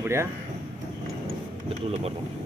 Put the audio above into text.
அப்படியா? இந்த டூவில் போடுறோம்.